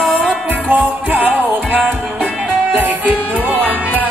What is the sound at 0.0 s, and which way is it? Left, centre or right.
Music, centre.